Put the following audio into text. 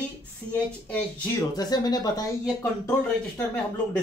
CHS0, जैसे मैंने बताया ये कंट्रोल रजिस्टर में हम लोग।